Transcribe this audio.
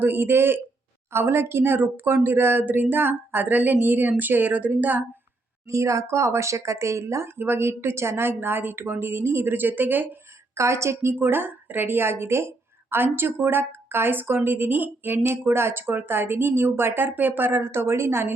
ಇದೇ ಅವಲಕ್ಕಿನ ರುಬ್ಕೊಂಡಿರೋದ್ರಿಂದ ಅದರಲ್ಲೇ ನೀರಿನ ಅಂಶ ಇರೋದ್ರಿಂದ ನೀರು ಹಾಕೋ ಅವಶ್ಯಕತೆ ಇಲ್ಲ. ಇವಾಗ ಹಿಟ್ಟು ಚೆನ್ನಾಗಿ ನಾದಿಟ್ಕೊಂಡಿದ್ದೀನಿ. ಇದ್ರ ಜೊತೆಗೆ ಕಾಯಿ ಚಟ್ನಿ ಕೂಡ ರೆಡಿಯಾಗಿದೆ. ಹಂಚು ಕೂಡ ಕಾಯಿಸ್ಕೊಂಡಿದ್ದೀನಿ, ಎಣ್ಣೆ ಕೂಡ ಹಚ್ಕೊಳ್ತಾ ಇದ್ದೀನಿ. ನೀವು ಬಟರ್ ಪೇಪರಲ್ಲಿ ತೊಗೊಳ್ಳಿ, ನಾನು.